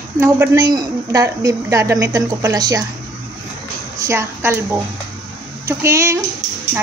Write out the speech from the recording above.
Nahubad na yung dadamitan ko pala siya. Siya, kalbo. Chuking!